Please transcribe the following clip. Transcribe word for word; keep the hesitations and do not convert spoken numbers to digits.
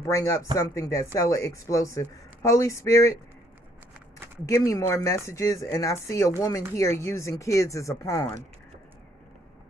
Bring up something that's hella explosive. Holy Spirit, give me more messages. And I see a woman here using kids as a pawn.